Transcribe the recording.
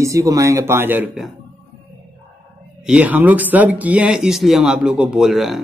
इसी को मांगेंगे 5000 रुपया। ये हम लोग सब किए हैं, इसलिए हम आप लोग को बोल रहे हैं।